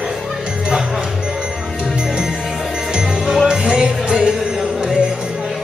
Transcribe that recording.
Hey, baby.